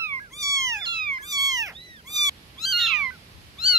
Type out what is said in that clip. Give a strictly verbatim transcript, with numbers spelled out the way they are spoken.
(no speech)